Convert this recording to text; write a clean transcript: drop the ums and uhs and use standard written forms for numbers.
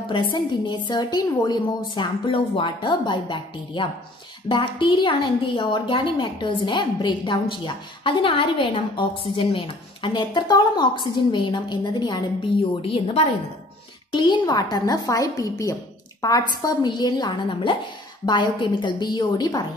Present in a certain volume of sample of water by bacteria. Bacteria ആണ് എന്ത് ചെയ്യുക? Organic മാറ്റേഴ്സിനെ break down ചെയ്യുക. അതിനാര് വേണം? ഓക്സിജൻ വേണം. അതിന് എത്രത്തോളം ഓക്സിജൻ വേണം എന്നതിനെയാണ് BOD എന്ന് പറയുന്നത്. ക്ലീൻ വാട്ടറിന് 5 ppm parts per മില്യണിലാണ് നമ്മൾ ബയോകെമിക്കൽ BOD പറയുക.